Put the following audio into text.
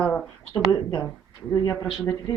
Чтобы, да, я прошу дать время.